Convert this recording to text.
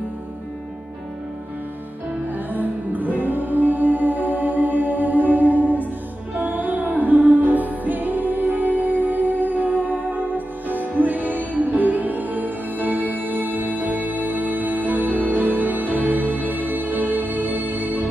And grace my fears relieved.